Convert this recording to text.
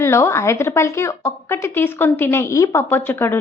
5 రూపాయలకి ఒక్కటి తీసుకొని తినే ఈ పప్పు చిక్కుడు.